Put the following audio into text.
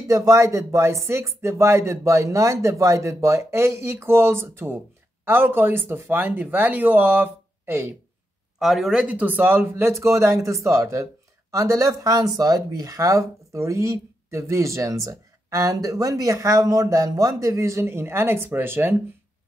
Divided by 6 divided by 9 divided by a equals 2. Our goal is to find the value of a. Are you ready to solve? Let's go and get started. On the left hand side, we have three divisions. And when we have more than one division in an expression,